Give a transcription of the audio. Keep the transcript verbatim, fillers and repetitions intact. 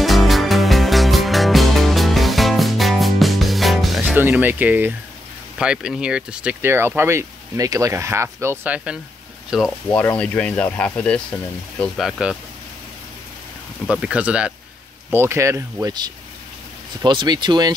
I still need to make a pipe in here to stick there. I'll probably make it like a half bell siphon, so the water only drains out half of this and then fills back up. But because of that bulkhead, which is supposed to be two inch,